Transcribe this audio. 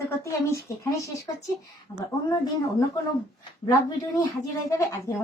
করতেই আমি এখানেই শেষ করছি। আবার অন্য দিন অন্য কোনো ব্লগ ভিডিও নিয়ে হাজির হয়ে যাবে। আজকের।